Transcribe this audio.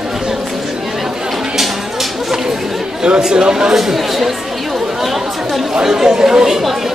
Evet, selamünaleyküm.